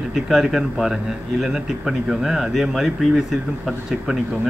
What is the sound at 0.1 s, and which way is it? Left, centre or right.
Speech, centre.